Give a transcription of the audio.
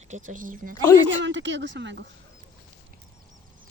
Takie coś dziwne. A ja mam takiego samego.